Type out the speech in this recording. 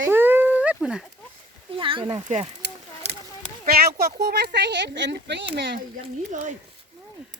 ปื๊ดพุ่นน่ะ เสียนะเสีย ไปเอาขวดคู่มาใส่เฮ็ดอันนี้แม่ อย่างนี้เลย